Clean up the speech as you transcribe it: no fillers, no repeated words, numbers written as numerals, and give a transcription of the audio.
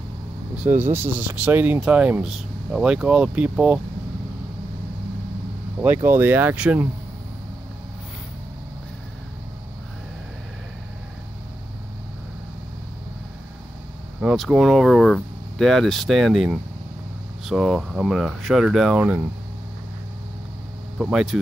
He says, this is exciting times. I like all the people. I like all the action. Well, it's going over where Dad is standing, so I'm gonna shut her down and put my two